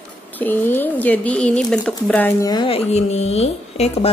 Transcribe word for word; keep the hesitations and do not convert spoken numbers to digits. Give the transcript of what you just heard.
Oke, jadi ini bentuk branya kayak gini. Eh, kebalik.